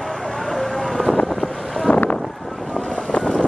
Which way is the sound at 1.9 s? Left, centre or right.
Left.